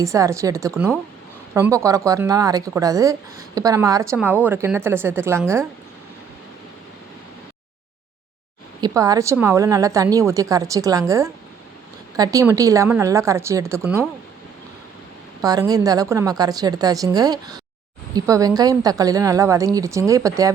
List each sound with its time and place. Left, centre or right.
0.0 s a woman's voice: centre
8.8 s a woman's voice: centre
15.4 s a woman's voice: centre